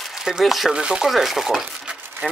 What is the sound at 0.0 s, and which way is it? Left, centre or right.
Speech, centre.